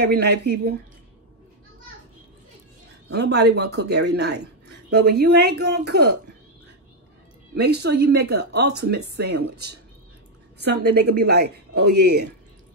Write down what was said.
Every night, people. Nobody want to cook every night. But when you ain't gonna cook, make sure you make an ultimate sandwich. Something that they could be like, oh yeah.